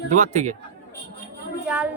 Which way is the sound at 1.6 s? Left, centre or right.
Centre.